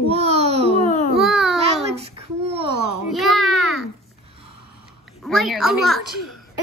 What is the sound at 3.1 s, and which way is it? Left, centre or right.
Speech, centre.